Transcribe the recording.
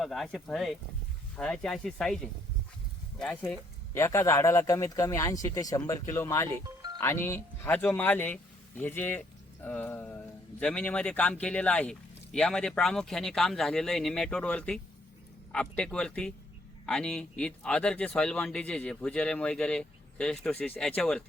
बघा, असे फळ आहे, फळाची अशी साईज आहे. हे असे एका झाडाला कमीत कमी 80 ते 100 किलो माल आहे. आणि हा जो माल आहे, हे जे जमिनीमध्ये काम केलेलं आहे, यामध्ये प्रामुख्याने काम झालेलं आहे निमॅटोडवरती, अपटेकवरती आणि अदर जे soil born disease आहे, फुजेरियम वगैरे, सेरेस्टोसिस याच्यावरती.